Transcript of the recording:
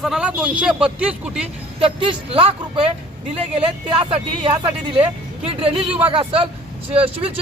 शासनाला 232 कोटी 33 लाख रुपये दिले गेले. त्यासाठी यासाठी दिले की ड्रेनेज विभाग असेल, सिव्हिल.